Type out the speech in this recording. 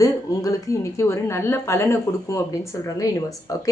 உங்களுக்கு இன்னைக்கு ஒரு நல்ல பலனை கொடுக்கும் அப்படின்னு சொல்கிறாங்க யூனிவர்ஸ். ஓகே.